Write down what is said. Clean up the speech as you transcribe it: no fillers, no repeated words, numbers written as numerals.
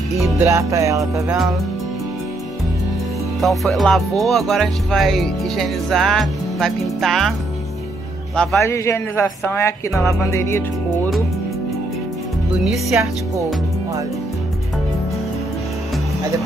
E hidrata ela, tá vendo? Então foi, lavou, agora a gente vai higienizar, vai pintar. Lavagem e higienização é aqui na lavanderia de couro do Nice Arte Couro, olha. Aí depois